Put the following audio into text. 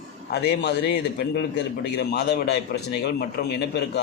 அதே மாதிரி இது பெண்களுக்கு ஏற்படுகிற மாதவிடாய் பிரச்சனைகள் மற்றும் இனப்பெருக்க.